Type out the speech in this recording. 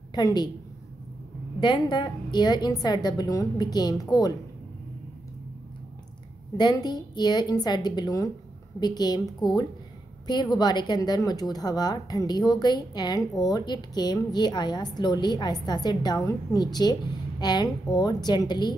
ठंडी। Then the air inside the balloon became cool. Then the air inside the balloon became cool. फिर गुब्बारे के अंदर मौजूद हवा ठंडी हो गई। एंड और, it came ये आया, स्लोली आहिस्ता से, डाउन नीचे, एंड और, जेंटली।